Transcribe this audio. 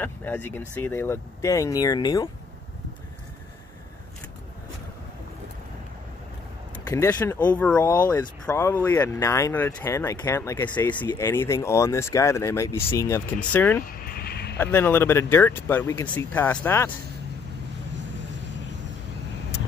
As you can see, they look dang near new. Condition overall is probably a 9 out of 10. I can't, like I say, see anything on this guy that I might be seeing of concern. Other than a little bit of dirt, but we can see past that.